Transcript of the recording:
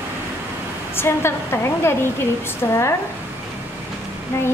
Center tank dari Gripster. Nah,